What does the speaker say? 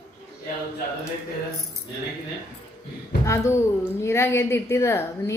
ಅದು ನೀರಾಗ ಎದ್ದು ಇಟ್ಟಿದ ಅದು.